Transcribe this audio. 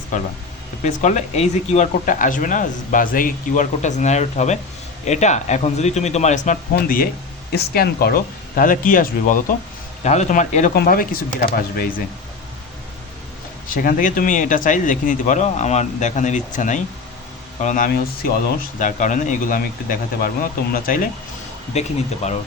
করবা। তো প্রেস করলে এই যে কিউআর কোডটা আসবে না, বা যে কিউআর কোডটা জেনারেট হবে, এটা এখন যদি তুমি তোমার স্মার্টফোন দিয়ে স্ক্যান করো তাহলে কি আসবে বলো তো? তাহলে তোমার এরকমভাবে কিছু গ্রাফ আসবে। এই যে সেখান থেকে তুমি এটা চাইলে দেখে নিতে পারো, আমার দেখানোর ইচ্ছা নাই, কারণ আমি হচ্ছি অলস, যার কারণে এগুলো আমি একটু দেখাতে পারবো না। তোমরা চাইলে দেখে নিতে পারো।